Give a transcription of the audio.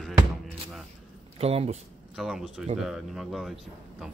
Там, я не знаю. Коламбус. Коламбус, то есть, да, не могла найти там.